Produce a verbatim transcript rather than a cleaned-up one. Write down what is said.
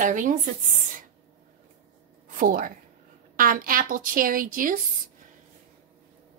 Servings, it's four. Um, apple cherry juice.